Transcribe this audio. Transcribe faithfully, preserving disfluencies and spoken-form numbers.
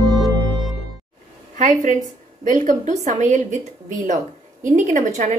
Hi friends, welcome to Samayal with vlog. இன்னைக்கு நம்ம channel.